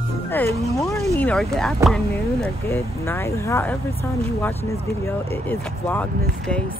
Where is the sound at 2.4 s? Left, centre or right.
Centre.